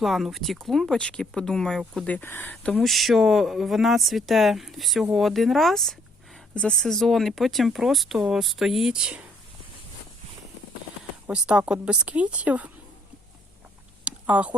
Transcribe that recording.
Плану в ті клумбочки, подумаю, куди, тому що вона цвіте всього один раз за сезон і потім просто стоїть ось так от без квітів. А